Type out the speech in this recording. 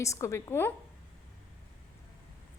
ಬೇಯಿಸ್ಕೋಬೇಕು.